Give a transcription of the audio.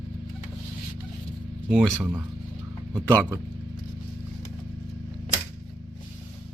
Ось вона. Отак от.